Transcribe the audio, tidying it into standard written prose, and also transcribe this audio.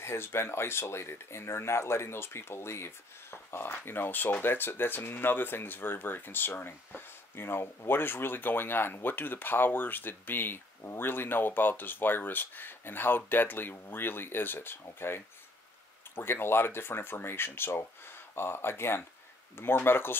Has been isolated, and they're not letting those people leave. You know, so that's another thing that's very, very concerning. You know, what is really going on? What do the powers that be really know about this virus, and how deadly really is it? Okay, we're getting a lot of different information. So, again, the more medical